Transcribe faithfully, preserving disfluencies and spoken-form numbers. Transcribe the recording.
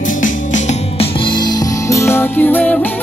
Lucky we're.